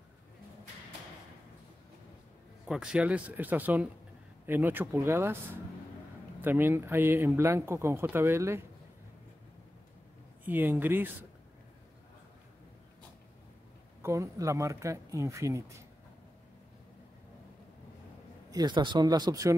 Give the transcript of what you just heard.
Coaxiales, estas son en 8 pulgadas. También hay en blanco con JBL y en gris con la marca Infinity. Y estas son las opciones.